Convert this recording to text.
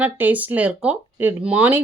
டேஸ்ட்டில் இருக்கும். இது மார்னிங்.